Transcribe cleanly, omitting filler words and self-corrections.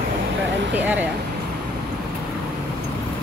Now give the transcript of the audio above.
Ke MTR ya.